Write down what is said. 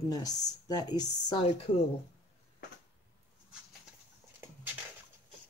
Goodness, that is so cool.